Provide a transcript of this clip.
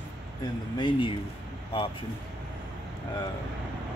In the menu option.